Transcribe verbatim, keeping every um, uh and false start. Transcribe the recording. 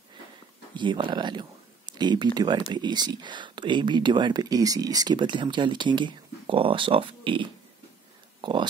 ये वाला value A B divide by A C. तो A B divide by A C, इसके बदले हम क्या लिखेंगे, cos of A, cos.